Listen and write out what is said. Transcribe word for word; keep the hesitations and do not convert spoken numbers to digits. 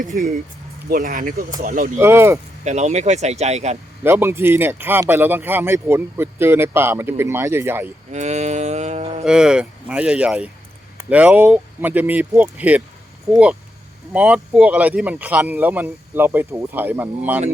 คือโบราณนี่ก็สอนเราดี เออ แต่เราไม่ค่อยใส่ใจกัน แล้วบางทีเนี่ยข้ามไปเราต้องข้ามให้พ้นไปเจอในป่ามันจะเป็นไม้ใหญ่ เออ ๆ เออ ไม้ใหญ่ ๆ แล้วมันจะมีพวกเห็ดพวกมอสพวกอะไรที่มันคัน แล้วมันเราไปถูไถมันมัน